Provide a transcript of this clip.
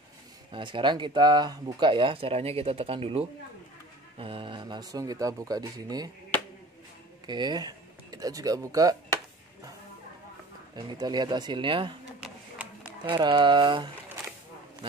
Nah, sekarang kita buka ya. Caranya kita tekan dulu. Nah, langsung kita buka di sini. Oke, kita juga buka dan kita lihat hasilnya. Tara.